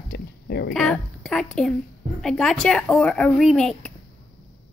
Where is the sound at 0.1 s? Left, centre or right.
Left.